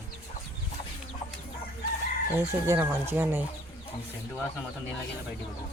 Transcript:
వేసే జర మంచిగానే. ఈ సెంటు వాసన మొత్తం దీనిలోకి వెళ్ళి బయటికి పోతుంది.